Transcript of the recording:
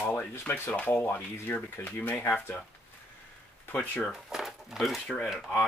It just makes it a whole lot easier because you may have to put your booster at an odd